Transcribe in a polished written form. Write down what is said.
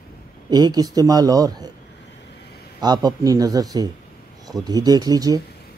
एक इस्तेमाल और है, आप अपनी नज़र से खुद ही देख लीजिए।